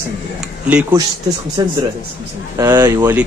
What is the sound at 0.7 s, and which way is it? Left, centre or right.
Speech, centre.